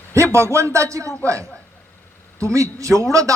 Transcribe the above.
ही भगवंताची कृपा आहे. तुम्ही जेवढं.